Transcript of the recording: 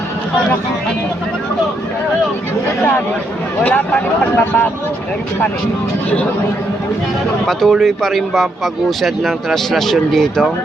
Para kang ano. Sabi, wala pa rin pagbabago. Ganun pa rin. Patuloy pa rin ba ang pag-usad ng traslasyon dito?